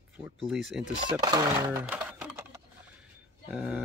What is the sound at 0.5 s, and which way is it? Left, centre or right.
Speech, centre.